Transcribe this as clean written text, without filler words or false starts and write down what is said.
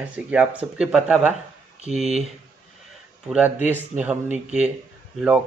जैसे कि आप सबके पता बा कि पूरा देश में हमनी के।